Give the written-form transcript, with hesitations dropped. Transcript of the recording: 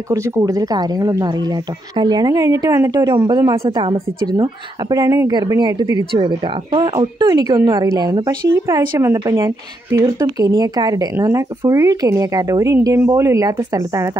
കുറിച്ച് കൂടുതൽ കാര്യങ്ങളൊന്നും അറിയില്ല കേട്ടോ. കല്യാണം കഴിഞ്ഞിട്ട് വന്നിട്ട് ഒരു 9 മാസം താമസിച്ചിരുന്നു. അപ്പോഴാണ് ഗർഭിണിയായിട്ട് തിരിച്ചു പോയത് കേട്ടോ. അപ്പോൾ ഒട്ടും എനിക്കൊന്നും അറിയില്ലായിരുന്നു. പക്ഷേ ഈ പ്രാവശ്യം വന്നപ്പോൾ ഞാൻ തീർത്തും കെനിയക്കാരുടെ എന്ന് പറഞ്ഞാൽ ഫുൾ കെനിയക്കാരുടെ, ഒരു ഇന്ത്യൻ പോലും ഇല്ലാത്ത സ്ഥലത്താണ്.